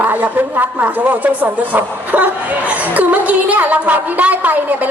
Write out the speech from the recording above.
อย่าเพิ่งงัดมา จะว่าจังสันเด้อครับ คือเมื่อกี้เนี่ยรางวัลที่ได้ไปเนี่ยเป็น